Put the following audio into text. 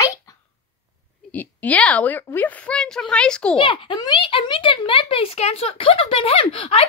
Yeah, we're friends from high school. Yeah, and we did medbay scan, so it could have been him. I